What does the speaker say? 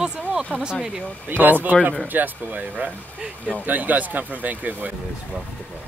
ースも楽しめるよ。 But you guys have all come from Jasper way, right? No, you guys come from Vancouver way. 芝生とか。